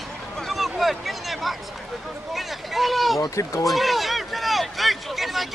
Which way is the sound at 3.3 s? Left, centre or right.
Left.